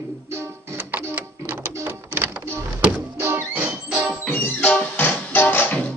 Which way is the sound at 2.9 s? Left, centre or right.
Right.